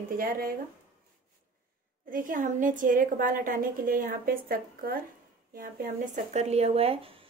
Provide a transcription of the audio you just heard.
इंतज़ार रहेगा। तो देखिए हमने चेहरे का बाल हटाने के लिए यहाँ पे हमने शक्कर लिया हुआ है।